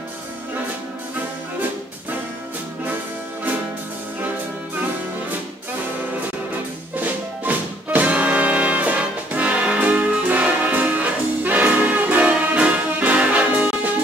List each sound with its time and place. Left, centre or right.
7.0 s music: right